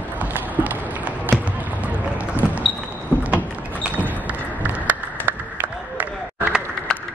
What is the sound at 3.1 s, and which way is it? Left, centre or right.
Vehicle, left.